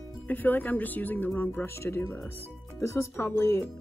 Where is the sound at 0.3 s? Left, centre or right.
Left.